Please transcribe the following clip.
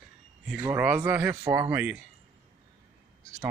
Rigorosa reforma aí. Vocês estão